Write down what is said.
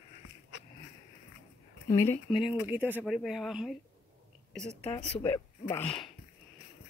Miren, miren el huequito ese por ahí para allá abajo, miren. Eso está súper bajo.